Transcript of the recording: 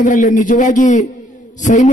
ಅದರಲ್ಲಿ ನಿಜವಾಗಿ ಸೈನಿಕ.